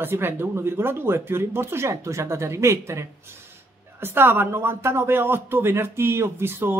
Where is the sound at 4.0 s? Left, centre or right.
Right.